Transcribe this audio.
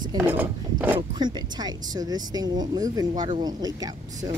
and it'll crimp it tight so this thing won't move and water won't leak out. So